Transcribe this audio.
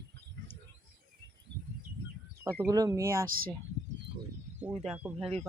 কতগুলো মেয়ে আসছে, ওই দেখো ভেড়ি।